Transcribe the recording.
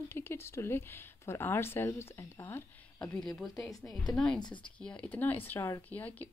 Tickets to Leh for ourselves and our Abile. बोलते हैं इसने इतना इंसिस्ट किया, इतना इसरार किया कि।